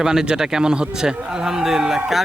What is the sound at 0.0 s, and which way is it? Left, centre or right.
A man's voice, centre.